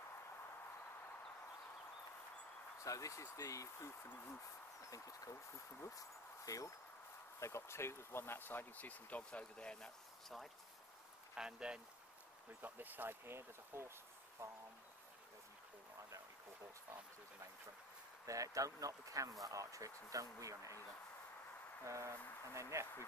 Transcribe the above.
So this is the Hoof and Roof, I think it's called, Hoof and Roof field. They've got two, there's one that side, you can see some dogs over there on that side. And then we've got this side here, there's a horse farm, whatever you call it, I don't know what you call horse farms, there's a name for it. There, don't knock the camera, Artrix, and don't wee on it either. And then yeah, we've